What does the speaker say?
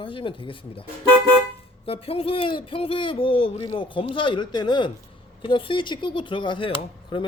하시면 되겠습니다. 그러니까 평소에 뭐 우리 뭐 검사 이럴 때는 그냥 스위치 끄고 들어가세요. 그러면.